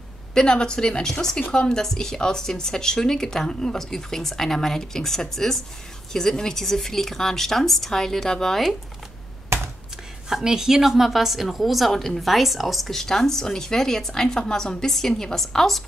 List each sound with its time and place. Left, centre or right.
0.3 s a woman's voice: centre
10.3 s a woman's voice: centre
12.9 s a woman's voice: centre